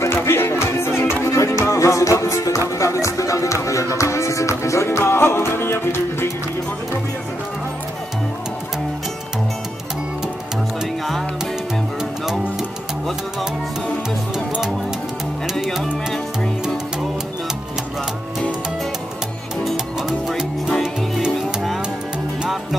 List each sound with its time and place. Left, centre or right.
0.0 s music: left
20.1 s music: centre